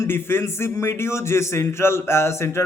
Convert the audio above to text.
Defensive মিডিও যে centre.